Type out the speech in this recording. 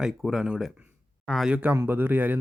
ഐക്കൂറാണ് ഇവിടെ. ആദ്യമൊക്കെ 50 റിയാൽ.